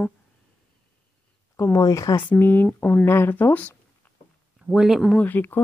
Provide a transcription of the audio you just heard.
Como de jazmín o nardos. Huele muy rico.